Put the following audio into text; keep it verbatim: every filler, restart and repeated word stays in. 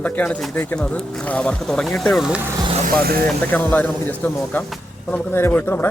എന്തൊക്കെയാണ് ചെയ്തേക്കുന്നത്, വർക്ക് തുടങ്ങിയിട്ടേ ഉള്ളൂ. അപ്പോൾ അത് എന്തൊക്കെയാണെന്നുള്ള കാര്യം നമുക്ക് ജസ്റ്റ് ഒന്ന് നോക്കാം. അപ്പോൾ നമുക്ക് നേരെ പോയിട്ട് നമ്മുടെ.